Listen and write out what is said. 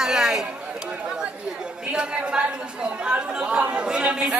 Big up everybody who come. All who don't come, we don't miss.